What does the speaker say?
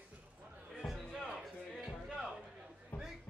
And go, and go. Big.